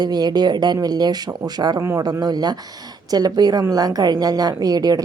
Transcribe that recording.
Video ഇടാൻ വലിയ ഉഷാറും മൂടൊന്നുമില്ല. ചിലപ്പോൾ ഈ റമദാൻ കഴിഞ്ഞാൽ ഞാൻ വീഡിയോ.